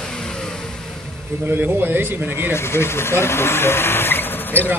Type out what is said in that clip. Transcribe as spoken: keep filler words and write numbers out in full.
Kui meil oli hooaja esimene kiirendusvõistlus Tartus, Edra.